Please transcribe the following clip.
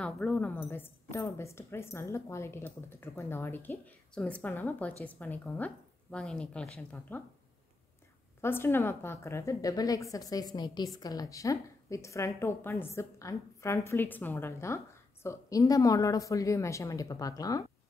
அவ்வளோ நம்ம பெஸ்ட்டாக பெஸ்ட் ப்ரைஸ் நல்ல குவாலிட்டியில் கொடுத்துட்ருக்கோம் இந்த ஆடிக்கு. ஸோ மிஸ் பண்ணாமல் பர்ச்சேஸ் பண்ணிக்கோங்க. வாங்க, இன்னைக்கு கலெக்ஷன் பார்க்கலாம். ஃபஸ்ட்டு நம்ம பார்க்குறது double XL size nighties collection with front open zip and front pleats model தான். ஸோ இந்த மாடலோட full view measurement இப்போ பார்க்கலாம்.